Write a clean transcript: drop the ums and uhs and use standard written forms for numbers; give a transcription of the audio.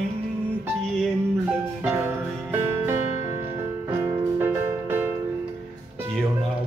Chim lưng trời chiều nào.